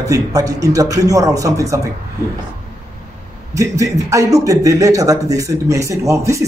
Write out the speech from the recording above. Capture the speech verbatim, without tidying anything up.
Thing, but entrepreneurial something something. Yes. The, the, I looked at the letter that they sent me. I said, wow, this is